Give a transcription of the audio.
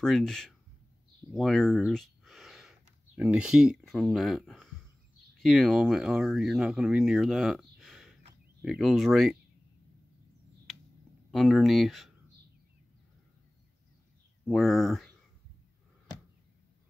bridge wires and the heat from that heating element are, you're not going to be near that. It goes right underneath where